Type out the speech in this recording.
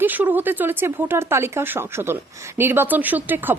শুরু হতে চলেছে ভোটার তালিকা সংশোধন। নির্বাচন সূত্রে খবর।